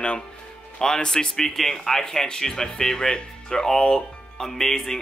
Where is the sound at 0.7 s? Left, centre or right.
Centre.